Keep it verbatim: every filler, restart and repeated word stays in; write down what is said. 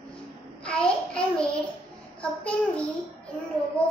I, I made a pinwheel in Robo.